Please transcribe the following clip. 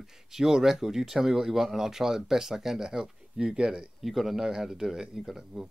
It's your record. You tell me what you want, and I'll try the best I can to help you get it. You've got to know how to do it. You've got to. We'll